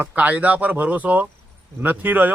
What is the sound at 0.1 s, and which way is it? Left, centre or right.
A man's voice, centre.